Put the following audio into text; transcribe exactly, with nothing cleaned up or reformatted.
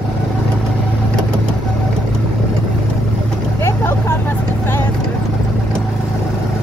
That go-kart must be faster.